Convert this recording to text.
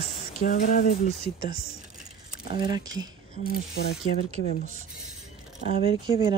¿Qué habrá de blusitas? A ver aquí. Vamos por aquí a ver qué vemos. A ver qué verá.